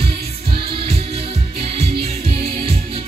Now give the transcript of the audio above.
One look and you're hypnotized.